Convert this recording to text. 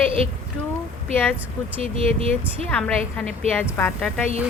একটু পেঁয়াজ কুচি দিয়ে দিয়েছি। আমরা এখানে পেঁয়াজ বাটাটা ইউজ।